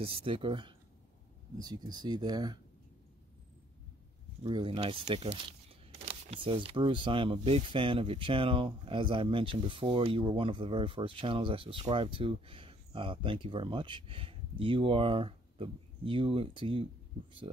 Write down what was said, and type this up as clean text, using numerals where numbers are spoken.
Sticker, as you can see there, really nice sticker. It says, Bruce, I am a big fan of your channel. As I mentioned before, you were one of the very first channels I subscribed to. Thank you very much. You are the you to you.